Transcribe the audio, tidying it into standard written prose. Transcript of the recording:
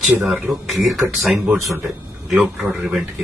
వచ్చే దారిలో clear cut sign boards ఉంటాయి globe trotter event కి.